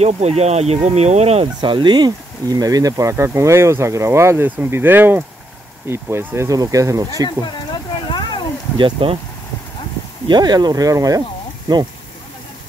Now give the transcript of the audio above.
Yo pues ya llegó mi hora, salí y me vine para acá con ellos a grabarles un video. Y pues eso es lo que hacen los chicos. Ya está. Ya lo regaron allá. No.